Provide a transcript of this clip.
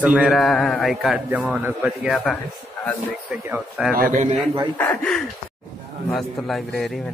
तो मेरा I card जमा होने से बच गया था, आज देखते क्या होता है। आ गए नयन भाई। मस्त लाइब्रेरी में।